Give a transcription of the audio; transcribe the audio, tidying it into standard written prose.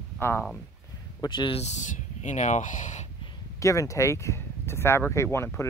Which is, you know, give and take to fabricate one and put it